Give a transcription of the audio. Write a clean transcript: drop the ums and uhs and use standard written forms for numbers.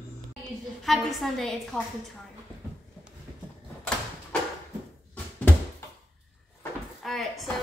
Happy Sunday, it's coffee time. Alright, so.